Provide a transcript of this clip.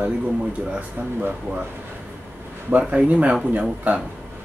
Kali gue mau jelaskan bahwa Barca ini memang punya utang.